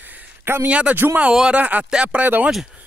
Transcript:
Caminhada de 1 hora até a praia da onde?